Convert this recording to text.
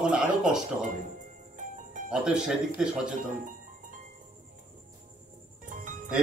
আরো কষ্ট হবে। অতএব সেদিক থেকে সচেতন।